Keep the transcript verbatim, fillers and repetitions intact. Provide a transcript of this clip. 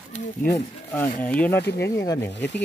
यो यो नटिप्ने कि के गर्ने हो? यतिकै।